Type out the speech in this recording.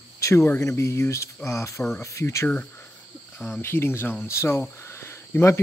Two are going to be used for a future heating zone. So you might be